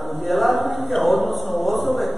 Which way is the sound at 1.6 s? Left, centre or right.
Centre.